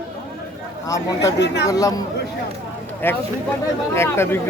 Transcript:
আমনটা বিক্রি করলাম একটা বিক্রি।